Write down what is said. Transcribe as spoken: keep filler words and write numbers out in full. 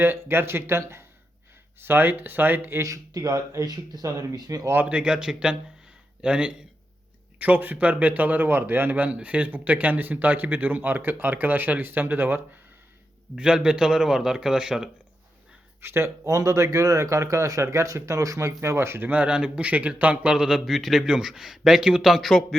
Gerçekten Sait Sait Eşik'ti, Eşik'ti sanırım ismi. O abi de gerçekten yani çok süper betaları vardı. Yani ben Facebook'ta kendisini takip ediyorum. Arka, arkadaşlar listemde de var. Güzel betaları vardı arkadaşlar. İşte onda da görerek arkadaşlar gerçekten hoşuma gitmeye başladı. Meğer yani bu şekilde tanklarda da büyütülebiliyormuş. Belki bu tank çok büyük.